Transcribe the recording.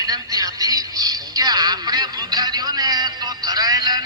વિનંતી હતી કે આપણે ભૂખ્યા રહ્યો ને તો ધરાયેલા.